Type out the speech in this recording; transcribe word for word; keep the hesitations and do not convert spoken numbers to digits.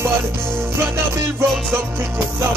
But brother Bill roll some crickets.